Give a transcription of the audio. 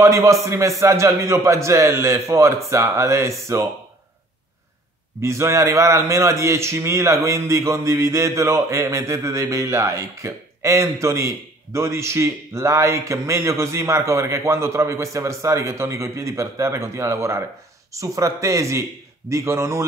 Po' di vostri messaggi al video pagelle, forza, adesso. Bisogna arrivare almeno a 10.000, quindi condividetelo e mettete dei bei like. Anthony, 12 like, meglio così Marco, perché quando trovi questi avversari che torni coi piedi per terra e continui a lavorare. Su Frattesi dicono nulla.